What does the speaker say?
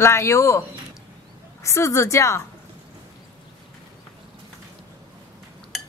辣油、柿子酱。